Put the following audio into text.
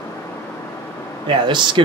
Yeah, this is going